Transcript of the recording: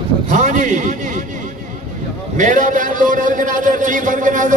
ہاں جی، میرا بینگلور organiser, chief organiser.